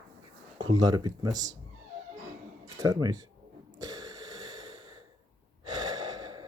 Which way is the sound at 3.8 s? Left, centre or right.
Centre.